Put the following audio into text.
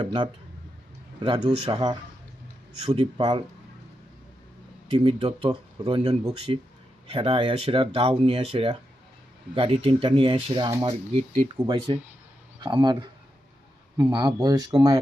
দেবনাথ, রাজু সাহা, সুদীপ পাল, তিমির দত্ত, রঞ্জন বক্সি, হেরা এসেরা দাও নিয়ে এসেরা গাড়ি তিনটা নিয়ে এসেরা আমার গিট টিট কুবাইছে। আমার মা বয়স্ক মা।